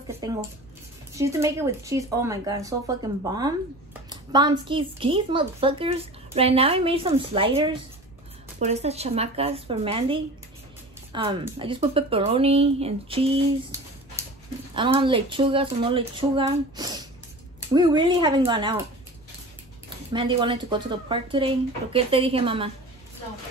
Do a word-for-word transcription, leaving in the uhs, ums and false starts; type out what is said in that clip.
Que tengo. She used to make it with cheese. Oh my God, so fucking bomb. Bomb skis, skis, motherfuckers. Right now I made some sliders por estas chamacas for Mandy. Um, I just put pepperoni and cheese. I don't have lechuga, so no lechuga. We really haven't gone out. Mandy wanted to go to the park today. ¿Por qué te dije, mamá? No.